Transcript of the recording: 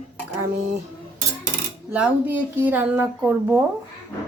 আমি লাউ দিয়ে কি রান্না করব।